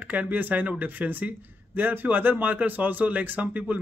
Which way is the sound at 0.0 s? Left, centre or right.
Right.